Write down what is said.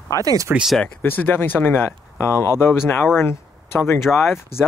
I think it's pretty sick. This is definitely something that, although it was an hour and something drive, it's